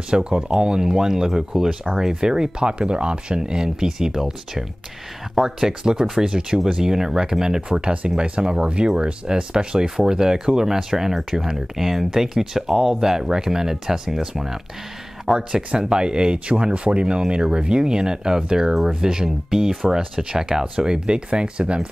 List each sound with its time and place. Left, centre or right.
0.1 s speech: right
2.9 s speech: right
3.3 s speech: right
16.7 s speech: right
17.3 s speech: right